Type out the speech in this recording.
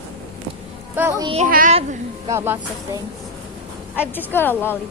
But we have got lots of things. I've just got a lollipop.